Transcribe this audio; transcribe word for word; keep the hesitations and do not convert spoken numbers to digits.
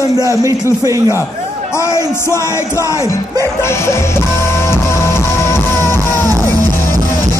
Mittelfinger. Eins, zwei, drei, Mittelfinger!